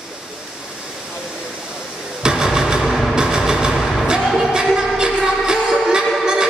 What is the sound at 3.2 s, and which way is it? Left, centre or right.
Music, centre.